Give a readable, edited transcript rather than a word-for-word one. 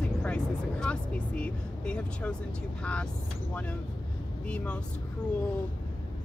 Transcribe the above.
Crisis across BC, they have chosen to pass one of the most cruel